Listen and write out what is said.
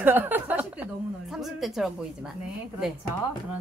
40대 넘은 얼굴. 30대처럼 보이지만. 네, 그렇죠. 그런.